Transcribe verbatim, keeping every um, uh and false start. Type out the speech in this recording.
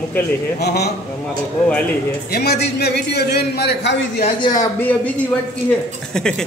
મૂકેલી છે. હા હા. અમારે બહુ હાલી છે. એમાંથી જ મેં વિડીયો જોઈને મારે ખાવી હતી. આજે આ બે બીજી વાટકી છે.